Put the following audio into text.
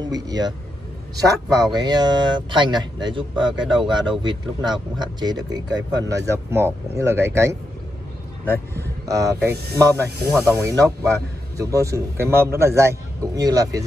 Bị sát vào cái thành này, đấy, giúp cái đầu gà đầu vịt lúc nào cũng hạn chế được cái phần là dập mỏ cũng như là gãy cánh. Đây, cái mâm này cũng hoàn toàn bằng inox và chúng tôi sử dụng cái mâm rất là dày, cũng như là phía.